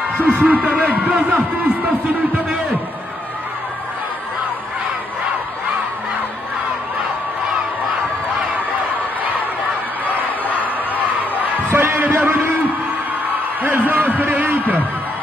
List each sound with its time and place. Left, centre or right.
0.2 s a man's voice: right
11.7 s heart sounds: right
13.6 s a sound: right